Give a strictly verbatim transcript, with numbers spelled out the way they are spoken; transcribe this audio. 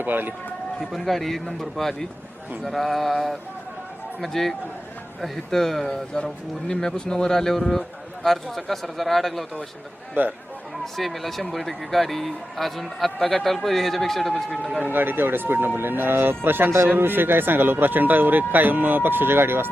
पळाली? ती पण गाडी एक नंबर पाहिली. जरा म्हणजे इथं जरा निम्म्यापासून वर आल्यावर अर्जुनचा कसरा जरा अडकला होता वशिंदर. बर. सेमीला शंभर टक्के गाडी अजून आत्ता गटाला पळली, ह्याच्यापेक्षा डबल स्पीड. पण गाडी तेवढ्या स्पीडनं बोलली. न, प्रशांत ड्रायव्हर विषयी काय सांगाल? प्रशांत ड्रायव्हर एक कायम अं, पक्षाच्या गाडी.